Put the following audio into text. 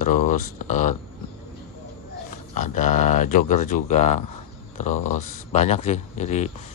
Terus ada jogger juga, terus banyak sih. Jadi